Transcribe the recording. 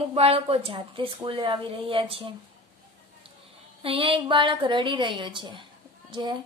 અમુક બાળકો જાતે સ્કૂલે આવી રહ્યા છે. અહીંયા એક બાળક રડી રહ્યો છે જે.